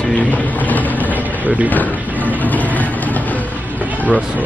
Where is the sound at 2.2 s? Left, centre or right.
Left.